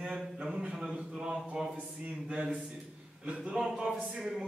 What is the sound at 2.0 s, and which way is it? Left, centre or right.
A man's voice, right.